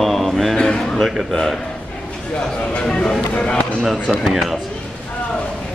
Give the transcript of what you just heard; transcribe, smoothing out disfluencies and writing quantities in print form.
Oh man, look at that. Isn't that something else?